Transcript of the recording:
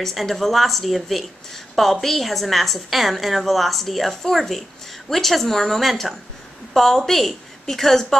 And a velocity of v. Ball B has a mass of m and a velocity of 4v. Which has more momentum? Ball B, because ball